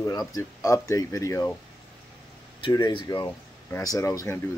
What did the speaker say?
An update video 2 days ago, and I said I was going to do